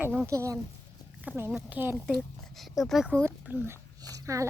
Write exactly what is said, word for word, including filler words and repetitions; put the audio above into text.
น้องแคน กับแม่น้องแคนตึกเออไปคุด หา